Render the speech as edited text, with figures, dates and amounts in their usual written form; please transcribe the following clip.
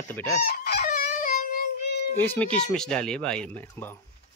तो बेटा इसमें किशमिश डालिए बाहर में। बाव।